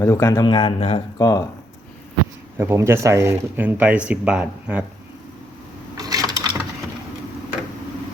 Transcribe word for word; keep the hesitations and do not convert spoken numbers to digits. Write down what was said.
มาดูการทำงานนะฮะก็ เดี๋ยวผมจะใส่เงินไป สิบ บาทนะครับ